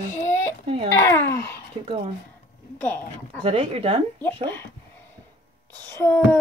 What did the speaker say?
Anyhow, keep going. There. Is that it? You're done? Yep. Sure. So.